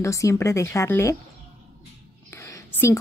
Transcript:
Siempre dejarle 5